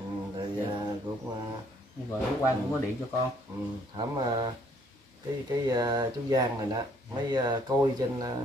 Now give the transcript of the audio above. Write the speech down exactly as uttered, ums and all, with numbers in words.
Thì cũng rồi chú Quang cũng có điện cho con. Ừ, hổm cái cái chú Giang này đó mới coi trên.